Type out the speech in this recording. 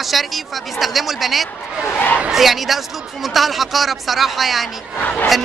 الشرقي، فبيستخدموا البنات. يعني ده أسلوب في منتهى الحقاره بصراحة، يعني.